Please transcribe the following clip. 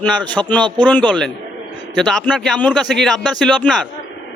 আপনার স্বপ্ন পূরণ করলেন, যেহেতু আপনার কি আম্মুর কাছে কি আবদার ছিল আপনার?